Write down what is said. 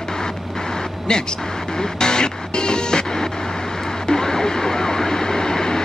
Next.